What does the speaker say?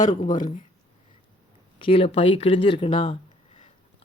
இருக்கும் பாருங்கள். கீழே பை கிழிஞ்சிருக்குன்னா.